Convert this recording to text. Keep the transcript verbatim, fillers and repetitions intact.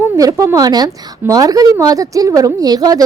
விருப்பமான மார்கழி மாதத்தில் வரும் ஏகாதசி.